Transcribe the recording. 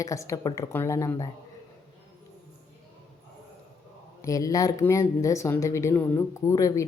கஷ்டப்பட்டிருக்கோம்ல நம்ம. எல்லாருக்குமே அந்த சொந்த வீடுன்னு ஒன்று, கூரை வீடு.